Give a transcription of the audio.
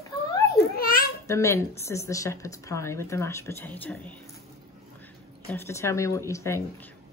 Pie. The mince is the shepherd's pie with the mashed potato. You have to tell me what you think.